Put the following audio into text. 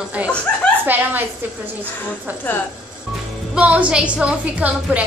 É. Espera mais tempo pra gente voltar. Tá. Bom, gente, vamos ficando por aqui.